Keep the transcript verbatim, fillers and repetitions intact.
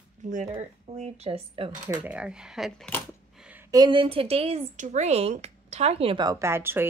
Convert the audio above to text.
Literally just, oh, here they are. And in today's drink, talking about bad choice,